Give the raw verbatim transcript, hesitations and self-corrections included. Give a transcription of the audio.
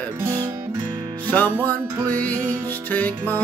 Someone please take my